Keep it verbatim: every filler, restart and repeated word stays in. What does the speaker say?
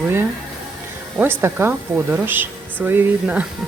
Ось така подорож своєрідна.